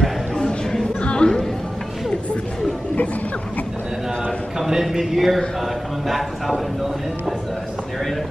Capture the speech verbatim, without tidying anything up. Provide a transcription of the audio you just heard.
And then uh, coming in mid-year, uh, coming back to Talbot and Villanelle as, uh, as his narrator.